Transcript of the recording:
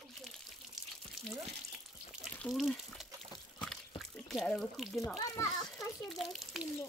پور. کره بکو گناه.